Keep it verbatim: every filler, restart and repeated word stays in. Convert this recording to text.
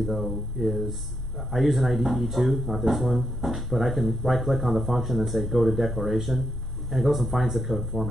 Though is I use an I D E too, not this one, but I can right click on the function and say go to declaration, and it goes and finds the code for me.